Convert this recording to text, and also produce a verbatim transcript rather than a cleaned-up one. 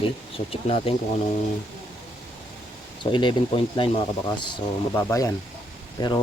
So check natin kung anong, so eleven point nine mga kabakas. So mababa yan. Pero